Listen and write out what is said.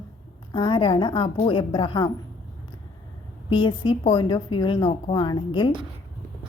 ആരാണ് Abu Abraham? PSC point of വ്യൂവിൽ നോക്കുകയാണെങ്കിൽ.